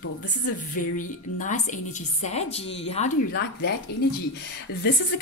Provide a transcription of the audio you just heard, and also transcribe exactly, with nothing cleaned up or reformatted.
This is a very nice energy, Saggy. How do you like that energy? This is a